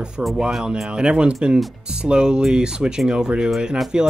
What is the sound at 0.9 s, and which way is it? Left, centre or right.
Speech, right.